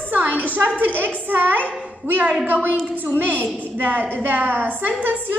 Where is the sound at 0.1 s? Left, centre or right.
Right.